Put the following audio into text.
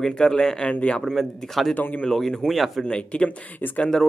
कर लें एंड यहाँ पर मैं दिखा देता हूँ कि मैं लॉगिन हूँ या फिर नहीं, ठीक है। इसके अंदर।